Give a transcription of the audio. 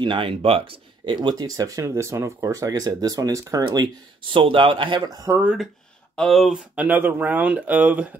With the exception of this one, of course. Like I said, this one is currently sold out. I haven't heard of another round of